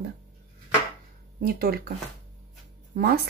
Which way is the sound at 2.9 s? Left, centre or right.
Right.